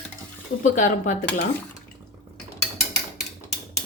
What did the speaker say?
உப்பு காரம் பார்த்துக்கலாம்.